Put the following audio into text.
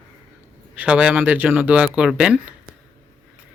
সবাই আমাদের জন্য দোয়া করবেন।